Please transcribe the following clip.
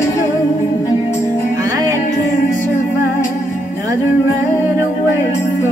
I can survive another right away.